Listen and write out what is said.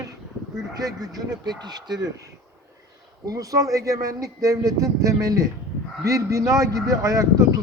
Ülke gücünü pekiştirir. Ulusal egemenlik devletin temeli, bir bina gibi ayakta.